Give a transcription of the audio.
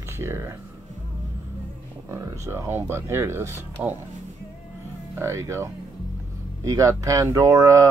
Here. Where's the home button? Here it is. Home. There you go. You got Pandora,